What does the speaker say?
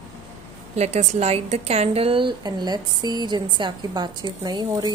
Let us light the candle and let's see जिनसे आपकी बातचीत नहीं हो रही।